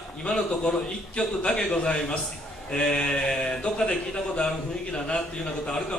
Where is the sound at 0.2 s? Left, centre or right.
Centre.